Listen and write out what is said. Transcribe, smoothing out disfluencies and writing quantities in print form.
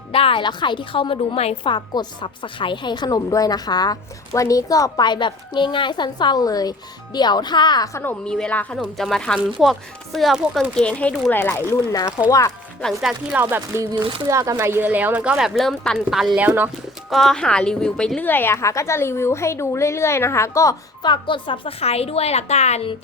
ได้แล้วใครที่เข้ามาดูใหม่ฝากกด Subscribe ให้ขนมด้วยนะคะ วันนี้ก็ไปแบบง่ายๆสั้นๆเลย เดี๋ยวถ้าขนมมีเวลาขนมจะมาทำพวกเสื้อพวกกางเกงให้ดูหลาย ๆ รุ่นนะ เพราะว่าหลังจากที่เราแบบรีวิวเสื้อกันมาเยอะแล้ว มันก็แบบเริ่มตันๆแล้วเนาะก็หารีวิวไปเรื่อยอะค่ะ ก็จะรีวิวให้ดูเรื่อยๆนะคะ ก็ฝากกด Subscribe ด้วยละกัน